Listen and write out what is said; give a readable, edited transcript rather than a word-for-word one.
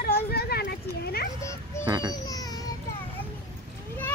रोज रोज आना चाहिए, है ना?